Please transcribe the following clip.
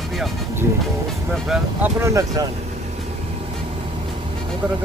जी। तो उसमें फिर अपना नुकसान है। उधर।